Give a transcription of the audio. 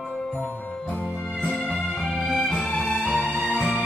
(no speech)